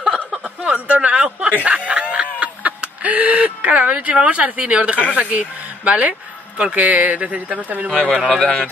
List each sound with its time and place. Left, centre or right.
0.7 s speech: right
1.5 s snicker: right
5.1 s speech: right
7.9 s speech: centre